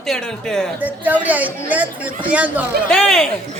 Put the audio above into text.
தேடுன்ட்டு. இந்த தேவடியா நேத்து ஏன் சொல்றோம்? டேய்.